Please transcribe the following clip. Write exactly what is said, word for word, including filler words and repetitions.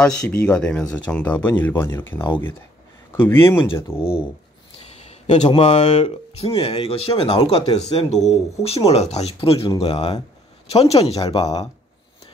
사십이가 되면서 정답은 일 번 이렇게 나오게 돼. 그 위에 문제도 이건 정말 중요해. 이거 시험에 나올 것 같아요. 쌤도 혹시 몰라서 다시 풀어주는 거야. 천천히 잘 봐.